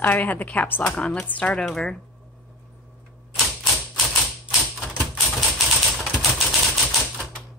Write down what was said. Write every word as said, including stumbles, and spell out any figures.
I had the caps lock on. Let's start over.